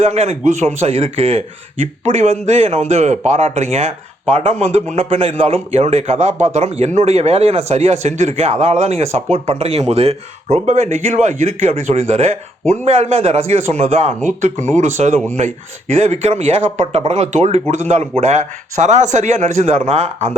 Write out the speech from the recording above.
தாங்க எனக்கு கூஸ் பம்ப்ஸாக இருக்குது. இப்படி வந்து என்னை வந்து பாராட்டுறீங்க. படம் வந்து முன்ன பின்ன இருந்தாலும் என்னுடைய கதாபாத்திரம் என்னுடைய வேலையை நான் சரியாக செஞ்சுருக்கேன், அதனால தான் நீங்கள் சப்போர்ட் பண்ணுறீங்க போது ரொம்பவே நெகிழ்வாக இருக்குது அப்படின்னு சொல்லியிருந்தாரு. உண்மையாலுமே அந்த ரசிகர் சொன்னதுதான் 100க்கு 100% உண்மை. இதே விக்ரம் ஏகப்பட்ட படங்கள் தோல்வி கொடுத்திருந்தாலும் கூட சராசரியாக நடிச்சிருந்தாருன்னா அந்த